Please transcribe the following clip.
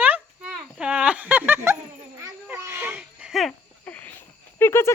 हा. पिकूच.